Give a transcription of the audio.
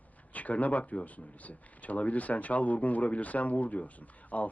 Çıkarına bak diyorsun öyleyse. Çalabilirsen çal, vurgun vurabilirsen vur diyorsun. Al.